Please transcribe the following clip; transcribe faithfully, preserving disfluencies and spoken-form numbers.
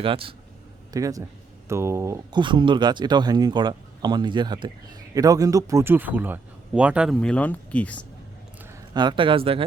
গাছ, ঠিক আছে? তো খুব সুন্দর গাছ, এটাও হ্যাঙ্গিং করা আমার নিজের হাতে। এটাও কিন্তু প্রচুর ফুল হয়, ওয়াটার মেলন kiss. আর একটা গাছ দেখায়।